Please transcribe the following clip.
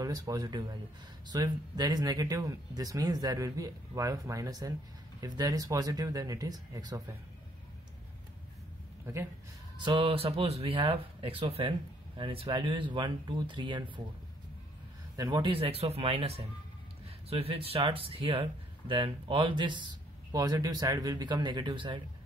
Always positive value. So if there is negative, this means there will be y of minus n. If there is positive, then it is x of n. Okay, so suppose we have x of n and its value is 1, 2, 3 and 4. Then what is x of minus n? So if it starts here, then all this positive side will become negative side.